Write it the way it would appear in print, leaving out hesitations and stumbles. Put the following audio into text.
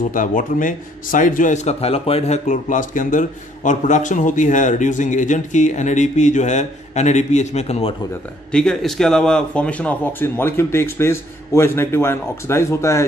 होता है वाटर में। साइट जो है इसका थाइलाकॉइड है क्लोरोप्लास्ट के अंदर, और प्रोडक्शन होती है रिड्यूसिंग एजेंट की, NADP जो है NADPH में कन्वर्ट हो जाता है, ठीक है। इसके अलावा formation of oxygen molecule takes place, OH negative ion oxidize होता है।